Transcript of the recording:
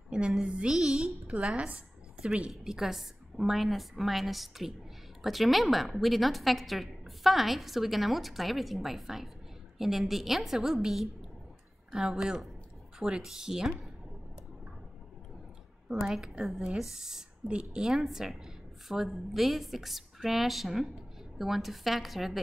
And then z plus 3, because minus minus 3. But remember, we did not factor 5, so we're going to multiply everything by 5. And then the answer will be, I will put it here like this. The answer for this expression, we want to factor.